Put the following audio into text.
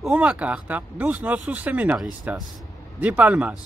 Uma carta dos nossos seminaristas de Palmas.